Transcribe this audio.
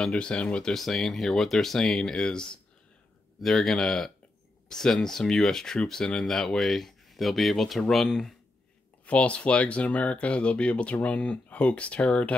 Understand what they're saying here? What they're saying is they're going to send some U.S. troops in, and that way they'll be able to run false flags in America. They'll be able to run hoax terror attacks.